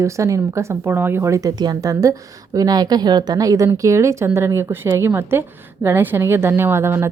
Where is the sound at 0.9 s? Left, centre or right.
Right.